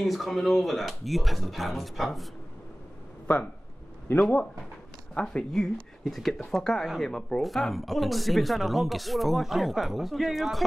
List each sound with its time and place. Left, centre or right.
0.0 s speech: centre
4.2 s speech: left
5.1 s speech: centre